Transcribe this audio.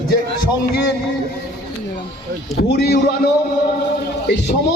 যে সঙ্গীত, ঘুড়ি উড়ানো, এই সমস্ত।